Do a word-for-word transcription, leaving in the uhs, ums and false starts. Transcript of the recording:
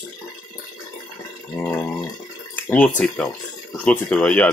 Mm, locītavas. Priekš locītavai jā.